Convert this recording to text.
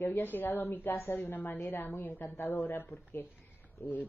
Que había llegado a mi casa de una manera muy encantadora porque